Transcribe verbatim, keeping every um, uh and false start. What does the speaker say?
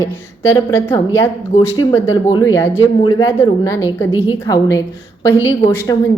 तर प्रथम या गोष्टींबद्दल बोलूया जे मूळव्याध रुग्णाने कधीही खाऊ नयेत. पहिली गोष्ट म्हणजे.